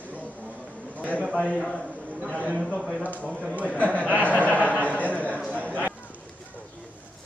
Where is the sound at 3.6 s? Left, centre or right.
Left.